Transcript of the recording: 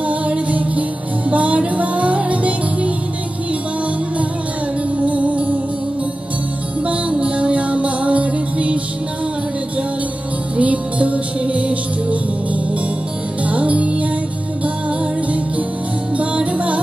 দেখি বারবার দেখি দেখি বাংলার মুখ, বাংলায় আমার তৃষ্ণার জল তৃপ্ত শেষ চুমুক। আমি একবার দেখি বারবার।